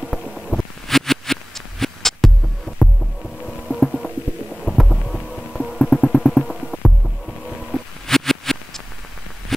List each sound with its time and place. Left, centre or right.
0.5 s a sound: centre
4.6 s hum: centre
5.7 s music: centre